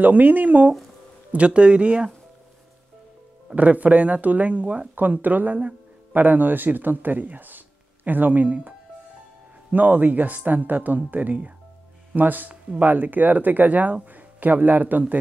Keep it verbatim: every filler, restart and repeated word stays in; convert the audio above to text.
Lo mínimo, yo te diría, refrena tu lengua, contrólala para no decir tonterías. Es lo mínimo. No digas tanta tontería. Más vale quedarte callado que hablar tonterías.